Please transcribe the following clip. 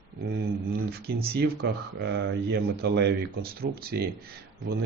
В кінцівках є металеві конструкції, вони.